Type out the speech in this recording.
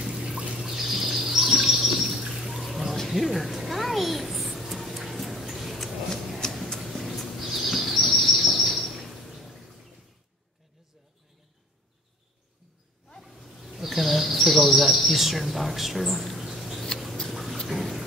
Here. Nice. What kind of turtle is that? Eastern box turtle?